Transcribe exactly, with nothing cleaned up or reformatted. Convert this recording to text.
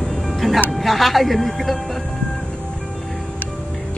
Tenaga gitu.